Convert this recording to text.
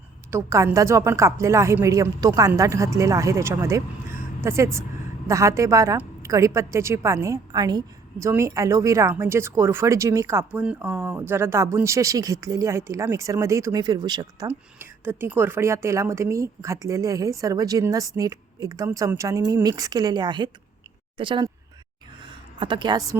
तो कांदा जो आपण कापलेला आहे मीडियम, तो कांदा घातलेला आहे त्याच्यामध्ये. तसेच 10 ते 12 कढीपत्त्याची पाने आणि जो मी ॲलोवेरा म्हणजेच कोरफड जी मी कापून जरा दाबूनशी अशी घेतलेली आहे, तिला मिक्सरमध्येही तुम्ही फिरवू शकता. तर ती कोरफड या तेलामध्ये मी घातलेली आहे. सर्व जिन्नस नीट एकदम चमच्याने मी मिक्स केलेले आहेत. त्याच्यानंतर आता गॅस.